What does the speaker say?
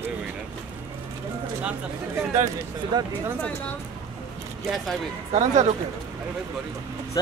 Siddharth, Yes, I will. Karan sir, okay.